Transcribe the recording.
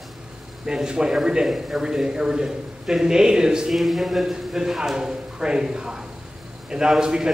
Man just went every day, every day, every day. The natives gave him the title Praying High. And that was because